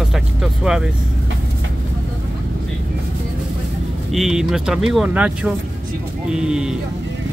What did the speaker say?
Los taquitos suaves. Y nuestro amigo Nacho y